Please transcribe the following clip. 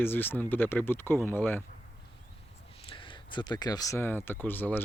Звісно, він буде прибутковим, але це таке все також залежить.